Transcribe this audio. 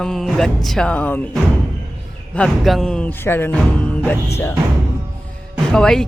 গচ্ছামি, ভাগ্যং শরণং গচ্ছামি। সবাই।